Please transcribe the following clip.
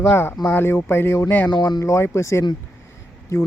ว่ามาเร็วไปเร็วแน่นอน100% อยู่